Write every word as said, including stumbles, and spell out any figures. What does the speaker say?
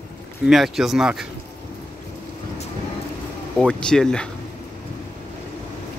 Мягкий знак. Отель.